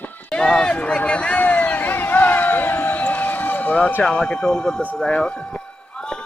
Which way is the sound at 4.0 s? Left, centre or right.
Centre.